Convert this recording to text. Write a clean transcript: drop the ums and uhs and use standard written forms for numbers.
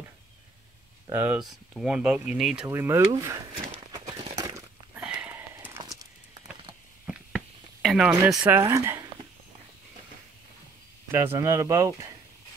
There's the one bolt you need to remove. And on this side, there's another bolt.